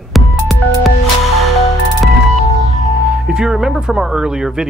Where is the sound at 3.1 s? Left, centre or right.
Right.